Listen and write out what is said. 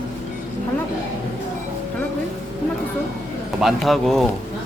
달라고? 달라고 해? 토마토 소스? 많다고.